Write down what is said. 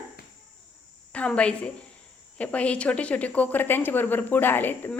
थांबायचे. हे पहा, हे छोटे छोटे कोकर त्यांच्याबरोबर पुढं आले.